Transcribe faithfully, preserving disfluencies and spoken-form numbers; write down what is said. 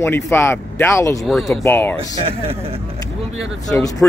twenty-five dollars worth of bars. You won't be able to tell. So it was pretty.